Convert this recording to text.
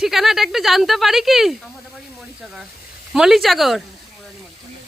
ঠিকানাটা একটু জানতে পারি কি? আমাদের বাড়ি মরিচাগড়। মল্লিচাগর।